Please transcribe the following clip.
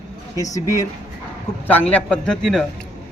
हे शिबिर खूप चांगल्या पद्धतीनं.